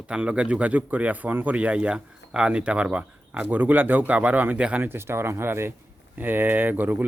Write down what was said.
তার লগে যোগাযোগ করিয়া ফোন করিয়া ইয়া নিতা পারবা। আর গরুগুলা দেউক, আবারও আমি দেখানির চেষ্টা করাম আপনারারে গরুগুলা।